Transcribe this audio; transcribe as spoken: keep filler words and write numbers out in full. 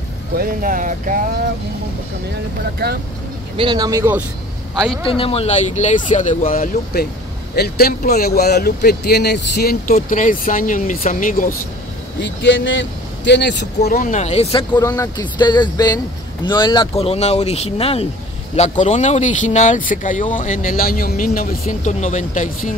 Pueden acá, vamos a caminar para acá. Miren, amigos, ahí tenemos la iglesia de Guadalupe. El templo de Guadalupe tiene ciento tres años, mis amigos, y tiene, tiene su corona. Esa corona que ustedes ven no es la corona original. La corona original se cayó en el año mil novecientos noventa y cinco.